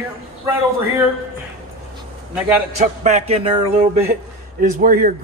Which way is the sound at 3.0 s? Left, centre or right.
Right.